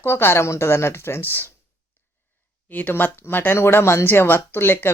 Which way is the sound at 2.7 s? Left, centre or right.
Left.